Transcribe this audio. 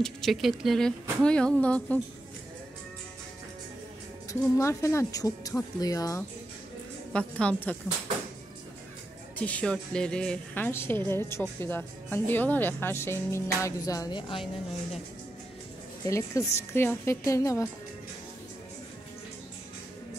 Ceketleri. Hay Allah'ım. Tulumlar falan çok tatlı ya. Bak tam takım. Tişörtleri, her şeyleri çok güzel. Hani diyorlar ya her şeyin minna güzelliği. Aynen öyle. Hele kız kıyafetlerine bak.